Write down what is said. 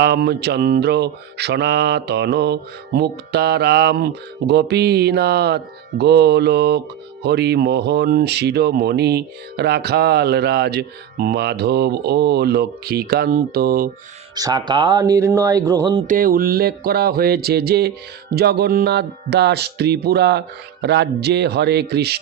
রামচন্দ্র সনাতন মুক্তারাম গোপীনাথ গোলোক হরিমোহন শিরোমণি রাখাল রাজ মাধব ও লক্ষ্মীকান্ত। শাখা নির্ণয় গ্রন্থে উল্লেখ করা হয়েছে যে জগন্নাথ দাস ত্রিপুরা রাজ্যে হরে কৃষ্ণ।